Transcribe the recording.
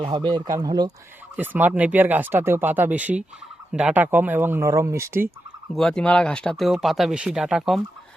হবে। এর কারণ হলো স্মার্ট নেপিয়ার গাছটাতেও পাতা বেশি, ডাটা কম এবং নরম মিষ্টি। গুয়াতেমালা ঘাসটাতেও পাতা বেশি, ডাটা কম।